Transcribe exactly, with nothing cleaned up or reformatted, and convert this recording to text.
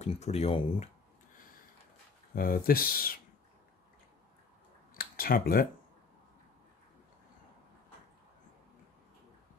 Looking pretty old. Uh, this tablet.